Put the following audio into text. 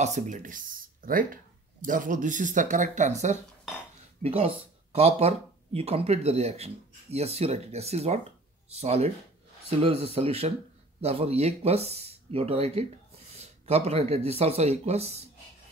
Possibilities, right? Therefore, this is the correct answer, because copper, you complete the reaction. Yes, you write it. S is what? Solid. Silver is a solution. Therefore, aqueous, you have to write it. Copper nitrate, this also aqueous.